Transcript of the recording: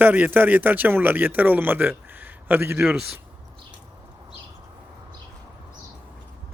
Yeter yeter yeter çamurlar, yeter oğlum hadi. Hadi gidiyoruz.